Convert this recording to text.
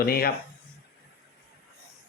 ตัวนี้ครับ